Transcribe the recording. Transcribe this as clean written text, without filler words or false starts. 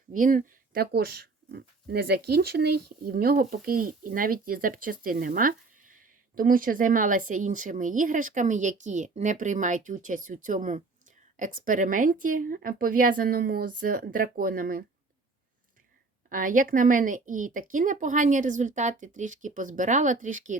Він також не закінчений, і в нього поки і навіть запчастин нема, тому що займалася іншими іграшками, які не приймають участь у цьому експерименті, пов'язаному з драконами. Як на мене, і такі непогані результати, трішки позбирала, трішки.